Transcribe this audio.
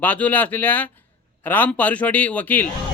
बाजूला असलेल्या राम पारुशवाडी वकील.